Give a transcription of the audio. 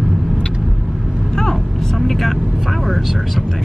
Oh, somebody got flowers or something.